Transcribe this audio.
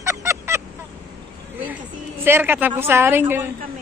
Sir, katapusan. Awan kami.